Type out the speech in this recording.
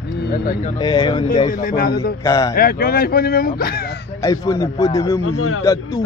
É onde iPhone cai. É aqui onde iPhone mesmo cai. iPhone pode mesmo juntar tudo.